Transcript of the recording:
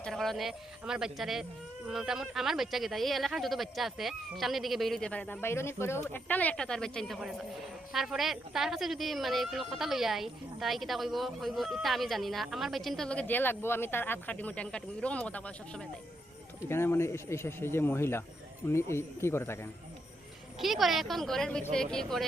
বাচ্চার কারণে আমার বাচ্চারে মোটামুটি আমার বাচ্চা কেটা এই এলাকার যত বাচ্চা আছে সামনের দিকে বেরোইতে পারে না, বাইরনির পরেও একটা না একটা তার বাচ্চা নিতে পারে না। তারপরে তার কাছে যদি মানে কোনো কথা লইয়া আই, তাই কিতা কইব কইব এটা আমি জানি না, আমার বাচ্চা লগে যে লাগবো আমি তার হাত কাটিমু, ট্যাং কাটিমু, এরকম কথা কয় সবসময়। তাই এখানে মানে সেই যে মহিলা, উনি এই কি করে থাকেন? কি করে এখন ঘরের ভিতরে কি করে?